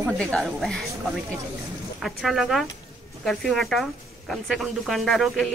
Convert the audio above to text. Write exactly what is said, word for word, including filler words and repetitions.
बहुत बेकार हुआ है कोविड के चक्कर। अच्छा लगा कर्फ्यू हटा, कम से कम दुकानदारों के लिए।